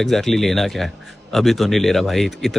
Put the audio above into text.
Exactly लेना क्या है, अभी तो नहीं ले रहा भाई। इतना।